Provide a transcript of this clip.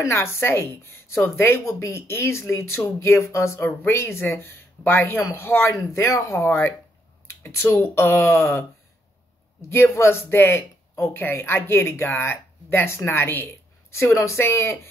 Not saved. So they will be easily to give us a reason by him hardening their heart to give us that, okay, I get it, God, that's not it. See what I'm saying?